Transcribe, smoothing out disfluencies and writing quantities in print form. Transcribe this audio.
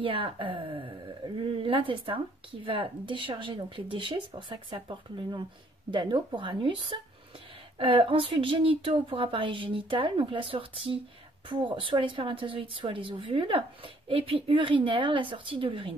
Il y a l'intestin qui va décharger donc les déchets, c'est pour ça que ça porte le nom d'anneau pour anus. Ensuite, génitaux pour appareil génital, donc la sortie pour soit les spermatozoïdes, soit les ovules. Et puis urinaire, la sortie de l'urine.